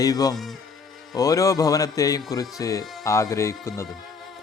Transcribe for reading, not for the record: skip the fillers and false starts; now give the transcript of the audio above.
ദൈവം ഓരോ ഭവനത്തെയും കുറിച്ച് ആഗ്രഹിക്കുന്നത്.